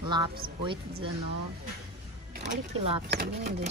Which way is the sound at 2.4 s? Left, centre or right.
Centre.